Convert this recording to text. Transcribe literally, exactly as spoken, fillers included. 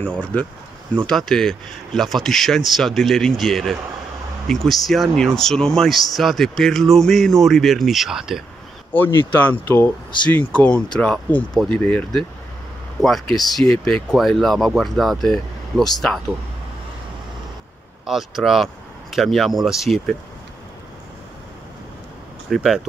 Nord. Notate la fatiscenza delle ringhiere. In questi anni non sono mai state perlomeno riverniciate. Ogni tanto si incontra un po' di verde, qualche siepe qua e là, ma guardate lo stato. Altra, chiamiamola siepe. Ripeto.